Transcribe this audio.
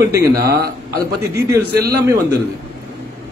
பண்ணிட்டீங்கன்னா அதை பத்தி டீட்டெயில்ஸ் எல்லாமே வந்துருது.